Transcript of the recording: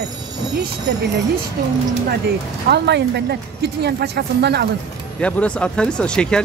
Hiç de bile, hiç de umurumda değil. Almayın benden. Gidin yani başkasından alın. Ya burası Atarisa şeker.